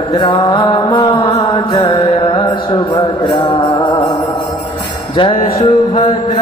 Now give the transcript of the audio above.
Maa Jaya Subhadra, Jai Subhadra.